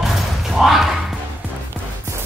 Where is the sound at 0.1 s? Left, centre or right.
Centre.